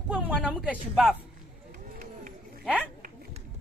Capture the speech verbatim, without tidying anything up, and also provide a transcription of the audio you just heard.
Kuwe mwanamke shubafu, eh?